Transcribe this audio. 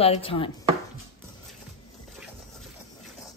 At a time.